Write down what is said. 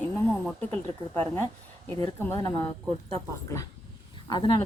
இன்னமும் மொட்டுக்கள் இருக்குது பாருங்கள். இது இருக்கும்போது நம்ம கொத்தா பார்க்கலாம். அதனால.